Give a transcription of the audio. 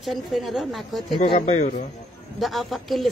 చనిపోయినారో నాకు ఇంకొక అబ్బాయి ఎవరు? ఆ పక్క.